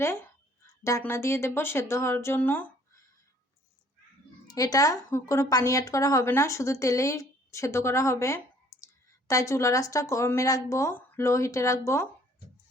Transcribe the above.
ঢাকনা দিয়ে দেব সেদ্ধ হওয়ার জন্য। এটা কোনো পানি অ্যাড করা হবে না, শুধু তেলেই সেদ্ধ করা হবে। তাই চুলা রাসটা কমে রাখবো, লো হিটে রাখবো।